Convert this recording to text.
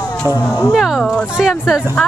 No, Sam says,